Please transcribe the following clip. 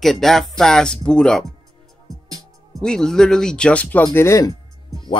Get that fast boot up. We literally just plugged it in. Wow.